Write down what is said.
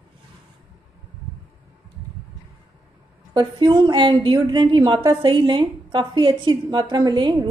Perfume and deodorant की मात्रा सही लें, काफ़ी अच्छी मात्रा में लें।